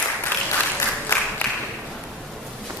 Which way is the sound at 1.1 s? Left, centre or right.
Left.